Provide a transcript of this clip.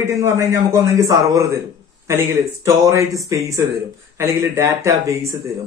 എന്ന് പറഞ്ഞു കഴിഞ്ഞാൽ നമുക്ക് ഒന്നെങ്കിൽ സർവർ തരും, അല്ലെങ്കിൽ സ്റ്റോറേജ് സ്പേസ് തരും, അല്ലെങ്കിൽ ഡാറ്റാ ബേസ് തരും.